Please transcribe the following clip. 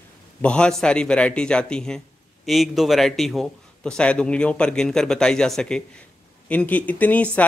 बहुत सारी वैरायटीज आती हैं, एक दो वैरायटी हो तो शायद उंगलियों पर गिनकर बताई जा सके। इनकी इतनी सारी।